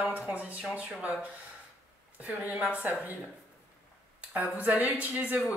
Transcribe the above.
En transition sur février, mars, avril. Vous allez utiliser vos